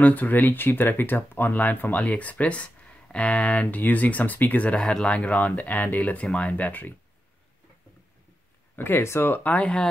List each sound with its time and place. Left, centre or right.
0.0 s speech: left
4.7 s speech: centre
8.7 s speech: left